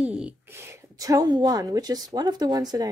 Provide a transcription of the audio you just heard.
Tome 1, which is one of the ones that I